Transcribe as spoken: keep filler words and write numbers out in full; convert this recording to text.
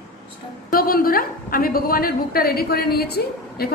তো বন্ধুরা, আমি ভগবানের বুকটা রেডি করে নিয়েছি। এখন।